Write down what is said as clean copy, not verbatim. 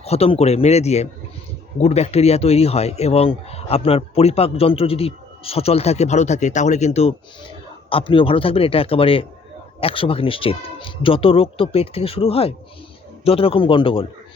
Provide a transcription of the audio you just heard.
খতম করে মেরে দিয়ে গুড ব্যাকটেরিয়া তৈরি হয় এবং আপনার পরিপাক যন্ত্র যদি সচল থাকে, ভালো থাকে, তাহলে কিন্তু আপনিও ভালো থাকবেন, এটা একেবারে 100 ভাগ নিশ্চিত। যত রোগ তো পেট থেকে শুরু হয়, যত রকম গণ্ডগোল।